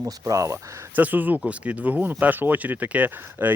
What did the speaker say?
Справа. Це сузуковський двигун, в першу чергу таке.